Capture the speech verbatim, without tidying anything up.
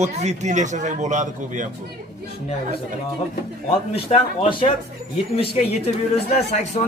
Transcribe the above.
O'ttiz yetti yil yashasak bo'ladi, ko'pi ham ko'p. Shunday bo'lsa, ilohim, oltmishdan oshib yetmishga yetib yuribsizlar, sakson.